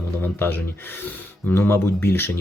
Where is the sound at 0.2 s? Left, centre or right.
Left.